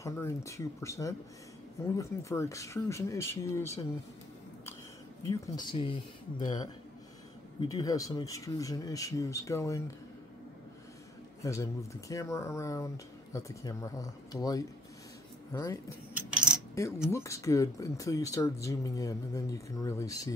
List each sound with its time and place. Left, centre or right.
0.0 s speech: centre
5.2 s speech: centre
11.4 s speech: centre
16.2 s coin: centre
17.1 s speech: centre